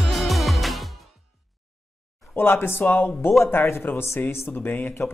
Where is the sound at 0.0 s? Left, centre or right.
Centre.